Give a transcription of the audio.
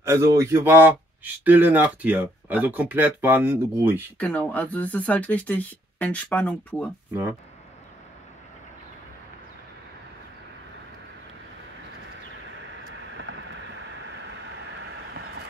Also hier war stille Nacht hier. Also komplett war ruhig. Genau, also es ist halt richtig Entspannung pur. Ne?